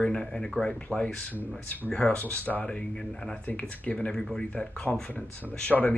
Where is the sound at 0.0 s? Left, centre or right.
Centre.